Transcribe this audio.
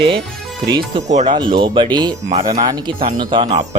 క్రీస్తు కూడా లోబడి మరణానికి తన్ను తాను.